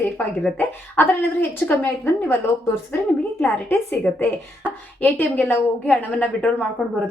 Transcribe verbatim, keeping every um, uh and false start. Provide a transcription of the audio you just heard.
Safe ಆಗಿರುತ್ತೆ. ಆ ಥರ ಏನಾದರೂ ಹೆಚ್ಚು ಕಮ್ಮಿ ಆಯ್ತು ಅಂದ್ರೆ ನೀವು ಅಲ್ಲಿ ಹೋಗಿ ತೋರಿಸಿದ್ರೆ ನಿಮಗೆ ಕ್ಲಾರಿಟಿ ಸಿಗುತ್ತೆ. ಎ ಟಿ ಎಮ್ಗೆಲ್ಲ ಹೋಗಿ ಹಣವನ್ನು ವಿಡ್ರಾಲ್ ಮಾಡ್ಕೊಂಡು ಬರೋದು.